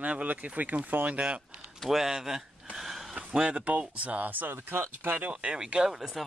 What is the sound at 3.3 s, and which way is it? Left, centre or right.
Speech, right.